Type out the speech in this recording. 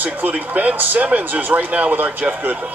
Including Ben Simmons, who's right now with our Jeff Goodman.